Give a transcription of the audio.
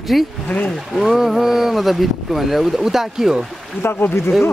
ओहो, म त विद्युतको भनेर उता के हो? उताको विद्युत।